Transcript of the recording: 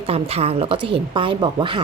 ตามทางเราก็จะเห็นป้ายบอกว่าหาด